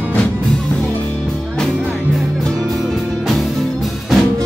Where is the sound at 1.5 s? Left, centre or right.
Centre.